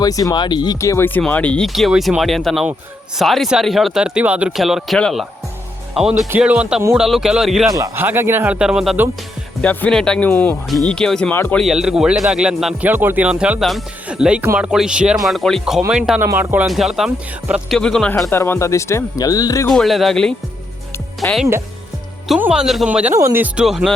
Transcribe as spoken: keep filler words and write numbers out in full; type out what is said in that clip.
Y C ಮಾಡಿ, E K Y C ಮಾಡಿ, E K Y C ಮಾಡಿ ಅಂತ ನಾವು ಸಾರಿ ಸಾರಿ ಹೇಳ್ತಾ ಇರ್ತೀವಿ. ಆದರೂ ಕೆಲವರು ಕೇಳಲ್ಲ. ಆ ಒಂದು ಕೇಳುವಂಥ ಮೂಡಲ್ಲೂ ಕೆಲವರು ಇರಲ್ಲ. ಹಾಗಾಗಿ ನಾನು ಹೇಳ್ತಾ ಇರುವಂಥದ್ದು, ಡೆಫಿನೆಟಾಗಿ ನೀವು E K Y C ಮಾಡ್ಕೊಳ್ಳಿ, ಎಲ್ರಿಗೂ ಒಳ್ಳೇದಾಗಲಿ ಅಂತ ನಾನು ಕೇಳ್ಕೊಳ್ತೀನಿ ಅಂತ ಹೇಳ್ತಾ, ಲೈಕ್ ಮಾಡ್ಕೊಳ್ಳಿ, ಶೇರ್ ಮಾಡ್ಕೊಳ್ಳಿ, ಕಾಮೆಂಟನ್ನು ಮಾಡ್ಕೊಳ್ಳಿ ಅಂತ ಹೇಳ್ತಾ, ಪ್ರತಿಯೊಬ್ಬರಿಗೂ ನಾನು ಹೇಳ್ತಾ ಇರುವಂಥದ್ದು ಇಷ್ಟೇ, ಎಲ್ರಿಗೂ ಒಳ್ಳೇದಾಗಲಿ. ಆ್ಯಂಡ್ ತುಂಬ ಅಂದರೆ ತುಂಬ ಜನ ಒಂದಿಷ್ಟು.